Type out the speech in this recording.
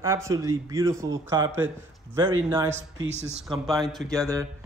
Absolutely beautiful carpet, very nice pieces combined together.